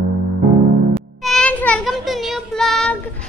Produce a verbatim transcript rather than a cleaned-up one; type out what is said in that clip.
Friends, welcome to new blog.